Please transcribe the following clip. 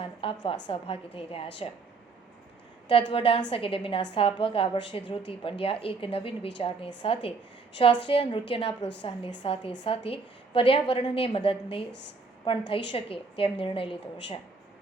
આપવા સહભાગી થઈ રહ્યા છે. તત્વ ડાન્સ એકેડેમીના સ્થાપક આ વર્ષે ધ્રુતિ પંડ્યા એક નવીન વિચારની સાથે શાસ્ત્રીય નૃત્યના પ્રોત્સાહનની સાથે સાથે પર્યાવરણને મદદનીશ પણ થઈ શકે તેમ નિર્ણય લીધો છે.